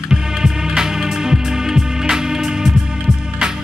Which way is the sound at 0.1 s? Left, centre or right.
Centre.